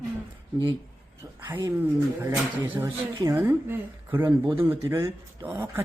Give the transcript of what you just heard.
이제 하임 밸런스에서 시키는 그런 모든 것들을 똑같이.